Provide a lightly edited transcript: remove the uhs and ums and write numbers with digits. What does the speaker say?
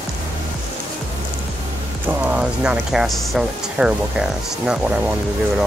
Oh, it's not a cast. That was a terrible cast. Not what I wanted to do at all.